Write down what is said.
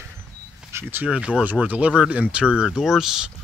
Sheets here. Doors were delivered. Interior doors.